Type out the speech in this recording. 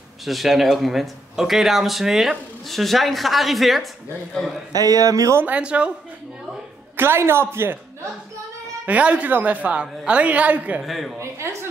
Ze zijn er elk moment. Oké, dames en heren. Ze zijn gearriveerd. Hey Miron, Enzo. Klein hapje. Ruik er dan even aan. Alleen ruiken. Nee man.